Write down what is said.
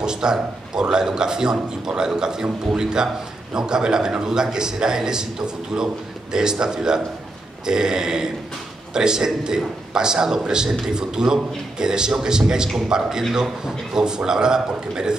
Apostar por la educación y por la educación pública, no cabe la menor duda que será el éxito futuro de esta ciudad. Presente, pasado, presente y futuro, que deseo que sigáis compartiendo con Fuenlabrada porque merece.